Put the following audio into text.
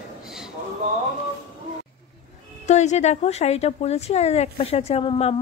তো এই যে দেখো শাড়িটা পরেছি, আর এক পাশে আছে আমার মাম্মা।